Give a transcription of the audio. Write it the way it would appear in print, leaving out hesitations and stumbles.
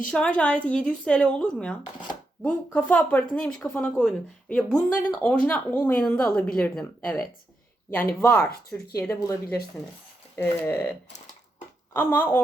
Şarj aleti 700 TL olur mu ya? Bu kafa aparatı neymiş, kafana koydun. Ya bunların orijinal olmayanını da alabilirdim. Evet. Yani var. Türkiye'de bulabilirsiniz. Ama